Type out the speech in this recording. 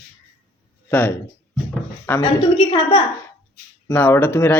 তাই আমি তুমি কি খাবা? না, ওটা তুমি।